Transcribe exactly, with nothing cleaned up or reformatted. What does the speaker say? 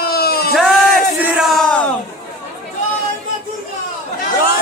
Jai Shriram.